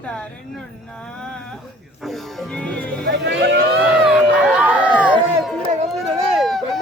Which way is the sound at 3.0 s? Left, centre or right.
Right.